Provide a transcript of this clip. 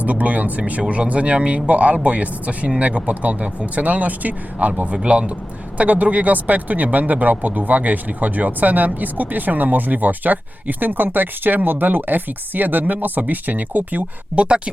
Z dublującymi się urządzeniami, bo albo jest coś innego pod kątem funkcjonalności, albo wyglądu. Tego drugiego aspektu nie będę brał pod uwagę, jeśli chodzi o cenę, i skupię się na możliwościach i w tym kontekście modelu FX1 bym osobiście nie kupił, bo taki